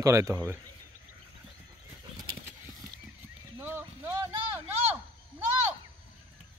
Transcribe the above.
করাইতে হবে। No, no, no, no, no.